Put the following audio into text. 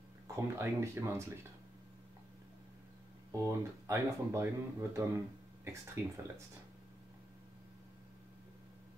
Kommt eigentlich immer ans Licht. Und einer von beiden wird dann extrem verletzt.